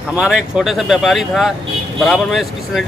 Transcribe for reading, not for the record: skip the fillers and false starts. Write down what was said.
हमारा एक छोटे से व्यापारी था, बराबर में इसकी।